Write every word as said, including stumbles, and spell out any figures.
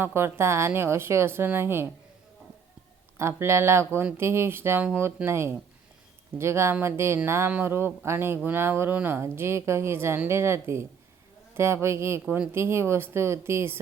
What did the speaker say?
करता आणि असे असूनही आपल्याला कोणतेही श्रम होत नाही. जगामध्ये नाम, रूप आणि गुणांवरून जे काही जाणले जाते त्यापैकी कोणतीही वस्तू ती.